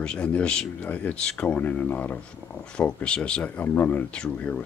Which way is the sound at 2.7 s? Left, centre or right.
Centre.